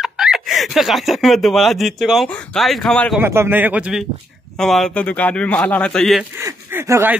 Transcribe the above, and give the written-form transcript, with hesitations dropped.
तो गाइस मैं दोबारा जीत चुका हूँ। गाइस हमारे को मतलब नहीं है कुछ भी, हमारा तो दुकान में माल आना चाहिए। तो गाइस।